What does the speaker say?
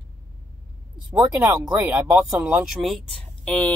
It's working out great. I bought some lunch meat and